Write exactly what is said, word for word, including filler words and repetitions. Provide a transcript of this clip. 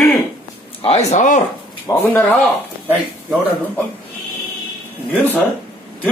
Hi sir, బాగున్నారా? ఎవరను? నేను sir.